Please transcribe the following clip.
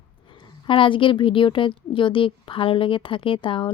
আর আজকের ভিডিওটা যদি ভালো লেগে থাকে তাহলে।